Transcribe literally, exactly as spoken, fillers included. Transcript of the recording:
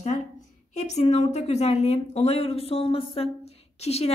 Hepsinin ortak özelliği olay örgüsü olması, kişiler.